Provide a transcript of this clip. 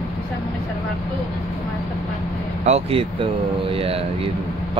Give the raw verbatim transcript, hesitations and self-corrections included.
Bisa mengejar waktu mantep. Oh gitu ya, gitu.